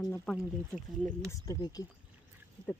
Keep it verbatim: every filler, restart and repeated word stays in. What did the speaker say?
पाणी द्यायचं चाललंय मस्तपैकी. इथं.